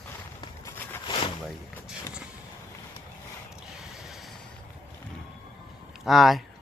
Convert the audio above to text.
ভাই আয়।